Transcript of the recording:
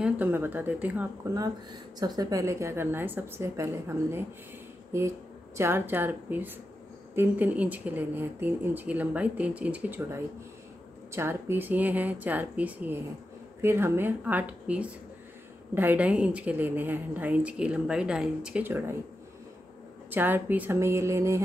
तो मैं बता देती हूँ आपको ना। सबसे पहले क्या करना है, सबसे पहले हमने ये 4-4 पीस 3-3 इंच के लेने हैं। 3 इंच की लंबाई, 3 इंच की चौड़ाई। 4 पीस ये हैं, 4 पीस ये हैं। फिर हमें 8 पीस 2.5-2.5 इंच के लेने हैं, 2.5 इंच की लंबाई, 2.5 इंच की चौड़ाई। 4 पीस हमें ये लेने हैं।